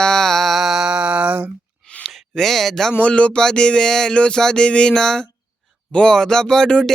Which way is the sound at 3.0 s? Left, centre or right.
Left.